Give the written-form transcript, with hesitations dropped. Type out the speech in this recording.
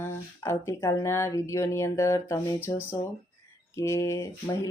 આવતીકાલના વિડીયોની અંદર તમે જોશો કે મહિલા.